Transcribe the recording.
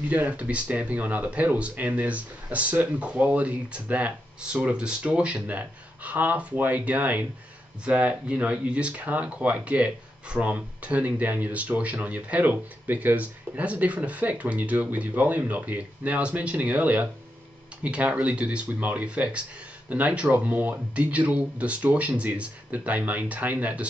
You don't have to be stamping on other pedals, and there's a certain quality to that sort of distortion, that halfway gain that, you know, you just can't quite get from turning down your distortion on your pedal, because it has a different effect when you do it with your volume knob here. Now, I was mentioning earlier, you can't really do this with multi-effects. The nature of more digital distortions is that they maintain that